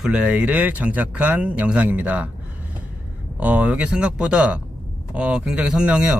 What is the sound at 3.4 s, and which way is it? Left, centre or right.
Speech, centre.